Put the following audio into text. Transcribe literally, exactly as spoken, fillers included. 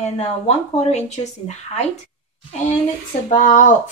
And, uh, one quarter inches in height, and it's about